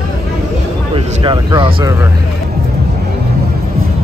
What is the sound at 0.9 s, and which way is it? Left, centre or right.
Speech, centre.